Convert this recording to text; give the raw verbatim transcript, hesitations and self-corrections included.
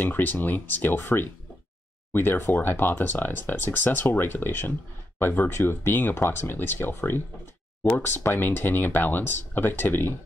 Increasingly scale-free. We therefore hypothesize that successful regulation, by virtue of being approximately scale-free, works by maintaining a balance of activity.